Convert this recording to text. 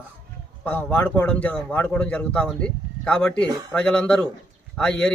వాడుకోవడం జరుగుతూ ఉంది. కాబట్టి ప్రజలందరూ ఆ ఏరియా.